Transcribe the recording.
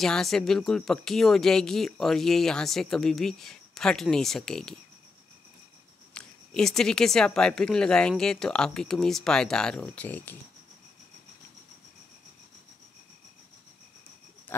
यहाँ से बिल्कुल पक्की हो जाएगी और ये यहाँ से कभी भी फट नहीं सकेगी। इस तरीके से आप पाइपिंग लगाएंगे तो आपकी कमीज़ पायदार हो जाएगी।